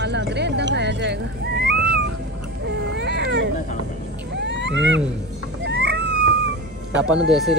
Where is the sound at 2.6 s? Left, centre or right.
Right.